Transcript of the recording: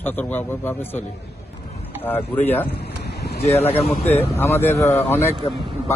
সতর্কভাবে চলি। ঘুরাইয়া যে এলাকার মধ্যে আমাদের অনেক।